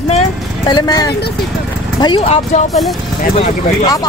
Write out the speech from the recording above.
मैं पहले मैं भैया आप जाओ पहले, आप।